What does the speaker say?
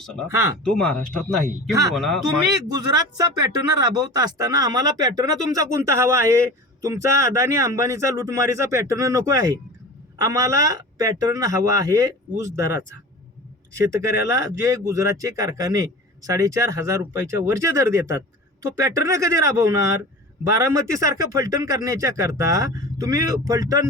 तो महाराष्ट्रात नाही किंबहुना तुम्ही गुजरातचा पॅटर्न राबवत असताना आम्हाला पॅटर्न तुमचा कोणता हवा आहे? तुमचा अदानी अंबानीचा लुटमारीचा पॅटर्न नको आहे. आम्हाला पॅटर्न हवा आहे ऊस दराचा. शेतकऱ्याला जे गुजरातचे कारखाने 4,500 रुपयाच्या वरचे दर देतात, तो पॅटर्न कधी राबवणार? बारामतीसारखं फलटण करण्याच्या करता तुम्ही फलटण.